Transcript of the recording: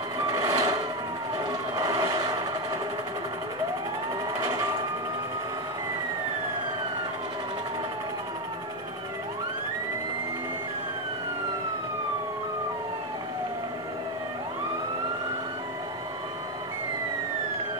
(no speech)